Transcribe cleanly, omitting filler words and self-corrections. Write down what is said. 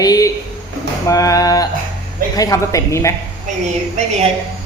มาให้ทำ step นี้ไหม ไม่มีไม่มีใคร